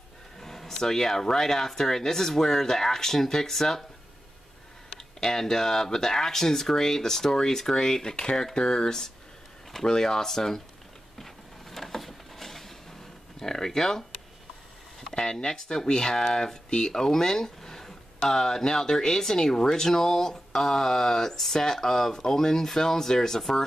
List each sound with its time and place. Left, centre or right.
0.4 s speech: centre
4.9 s speech: centre
11.1 s a sound: centre
13.4 s speech: centre
15.1 s speech: left